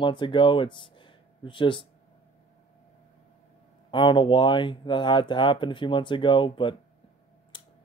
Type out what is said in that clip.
Months ago. It's just, I don't know why that had to happen a few months ago, but.